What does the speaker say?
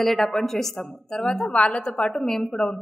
Appoint చేస్తాము. తర్వాత వాళ్ళతో పాటు మేము కూడా.